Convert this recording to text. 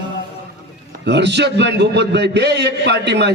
હર્ષદભાઈ, ભૂપતભાઈ બે એક પાર્ટીમાં.